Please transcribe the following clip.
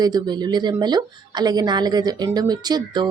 5 వెల్లుల్లి రెమ్మలు, అలాగే 4-5 ఎండుమిర్చి.